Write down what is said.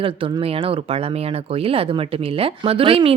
தொன்மையான ஒரு பழமையான கோயில். அது மட்டும் இல்லை, மதுரை.